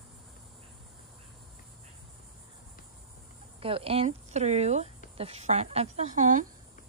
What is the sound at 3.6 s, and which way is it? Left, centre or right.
Speech, right.